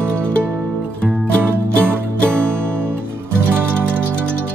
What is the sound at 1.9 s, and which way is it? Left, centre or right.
Music, right.